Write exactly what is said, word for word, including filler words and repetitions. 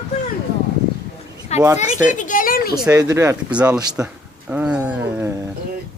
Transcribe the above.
Bu artık se- Sarı kedi gelemiyor. Bu sevdiriyor artık, bize alıştı. Ee.